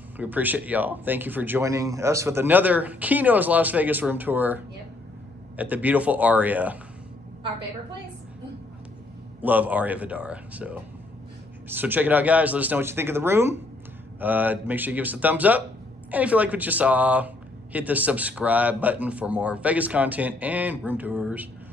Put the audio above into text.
We appreciate y'all. Thank you for joining us with another Kino's Las Vegas room tour. Yep. At the beautiful Aria. Our favorite place. Love Aria Vdara. So check it out, guys. Let us know what you think of the room. Make sure you give us a thumbs up. And if you like what you saw, hit the subscribe button for more Vegas content and room tours.